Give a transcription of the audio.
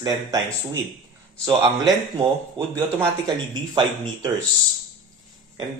Length times width. So, ang length mo would be automatically be 5 meters. And